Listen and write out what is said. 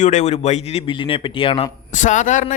ഒരു വൈദ്യുതി ബില്ലിനെ പറ്റിയാണ്. സാധാരണ.